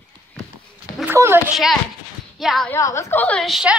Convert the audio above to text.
Let's go in the shed. Yeah, let's go to the shed.